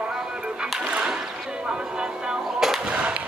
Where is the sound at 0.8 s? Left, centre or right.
Right.